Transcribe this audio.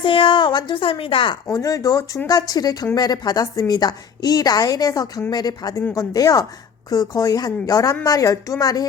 안녕하세요. 완조사입니다. 오늘도 중가치를 경매를 받았습니다. 이 라인에서 경매를 받은 건데요. 거의 한 11마리, 12마리.